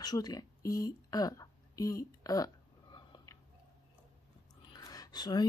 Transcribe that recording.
数点1 2 1 2，所以。